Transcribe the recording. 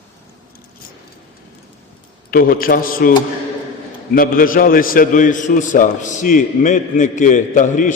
Того часу наближалися до Ісуса всі митники та грішники.